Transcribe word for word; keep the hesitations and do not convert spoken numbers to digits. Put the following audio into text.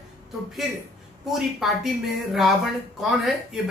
तो फिर पूरी पार्टी में रावण कौन है ये।